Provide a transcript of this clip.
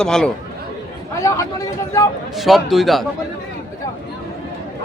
ভালো, সব দুই দাঁত।